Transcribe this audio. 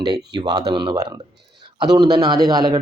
ഈ വാദമെന്ന് പറയുന്നത്. അതുകൊണ്ട് തന്നെ ആദ്യ കാലഘട്ടത്തിൽ.